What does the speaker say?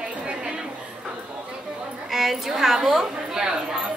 And you have a